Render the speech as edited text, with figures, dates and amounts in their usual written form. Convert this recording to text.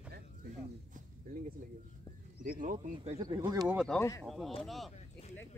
Fielding कैसी लगी? देख लो तुम कैसे फेंकोगे वो बताओ।